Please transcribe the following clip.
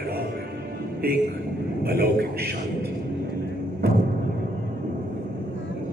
है, एक अलौकिक शांति।